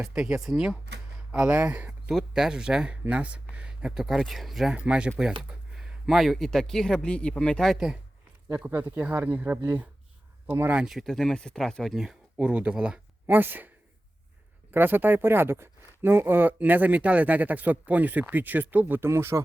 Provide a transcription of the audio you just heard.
З тих ясенів, але тут теж вже у нас, як то кажуть, вже майже порядок. Маю і такі граблі, і пам'ятаєте, я купив такі гарні граблі помаранчеві, то з ними сестра сьогодні орудувала. Ось красота і порядок. Ну, не замітали, знаєте, так все повністю під чисту, бо тому що.